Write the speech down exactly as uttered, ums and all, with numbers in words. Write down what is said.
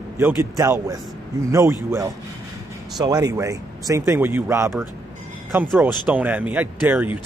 You'll get dealt with. You know you will. So anyway, same thing with you, Robert. Come throw a stone at me. I dare you.